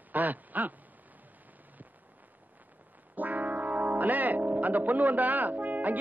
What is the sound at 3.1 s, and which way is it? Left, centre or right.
Music, right.